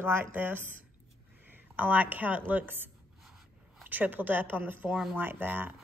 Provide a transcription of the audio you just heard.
Like this. I like how it looks tripled up on the form like that.